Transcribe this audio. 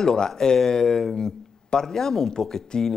Allora, parliamo un pochettino.